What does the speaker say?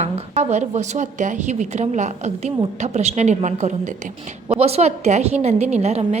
त्यावर वसुआत्या ही विक्रमला अगदी मोठा प्रश्न निर्माण करून देते. वसुआत्या ही नंदिनीला रम्या.